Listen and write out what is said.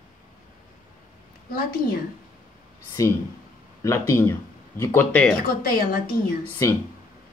Latinha? Sim, latinha. Jicotea. Jicotea, latinha. Sim.